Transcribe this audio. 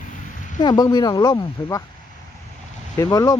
เนี่ยเบิ่งพี่น้อง ลม เห็นบ่ เห็นบ่ ลม